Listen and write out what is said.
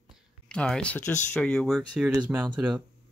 Alright, so just to show you it works, here it is mounted up.